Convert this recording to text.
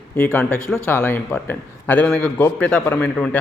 ఈ కాంటెక్స్ట్లో చాలా ఇంపార్టెంట్. అదేవిధంగా గోప్యతాపరమైనటువంటి